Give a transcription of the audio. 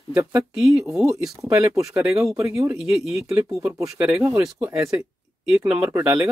जब तक कि वो इसको पहले पुश करेगा ऊपर की ओर, ये क्लिप ऊपर पुश करेगा और इसको ऐसे एक नंबर पर डालेगा।